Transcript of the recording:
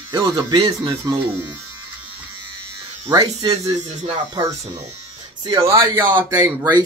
It was a business move. Racism is not personal. See, a lot of y'all think